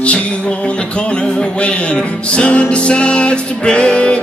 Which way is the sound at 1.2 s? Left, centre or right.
Left.